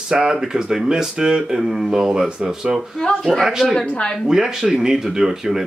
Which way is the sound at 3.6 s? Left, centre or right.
Centre.